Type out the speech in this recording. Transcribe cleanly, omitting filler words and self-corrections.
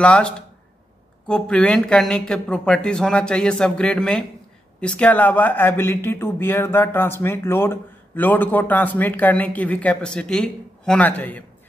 Blast को prevent करने के प्रॉपर्टीज होना चाहिए सबग्रेड में। इसके अलावा ability to bear the transmit load, load को ट्रांसमिट करने की भी कैपेसिटी होना चाहिए।